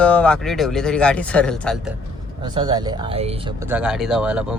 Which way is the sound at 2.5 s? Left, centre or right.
Centre.